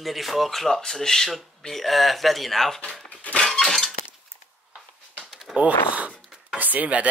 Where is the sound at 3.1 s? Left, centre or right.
Left.